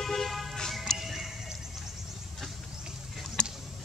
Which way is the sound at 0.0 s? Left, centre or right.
Centre.